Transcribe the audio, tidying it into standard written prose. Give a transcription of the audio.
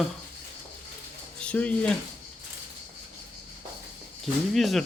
Все є. Телевізор.